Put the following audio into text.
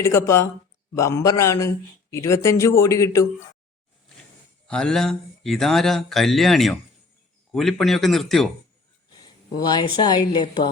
എടുക്കപ്പാ, ബമ്പറാണ്, 25 കോടി കിട്ടും. അല്ല, ഇതാരാ കല്യാണിയോ? കൂലിപ്പണിയൊക്കെ നിർത്തിയോ? വയസ്സായില്ലേപ്പാ.